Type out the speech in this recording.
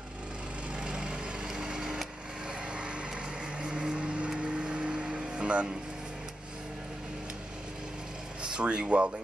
And then 3 welding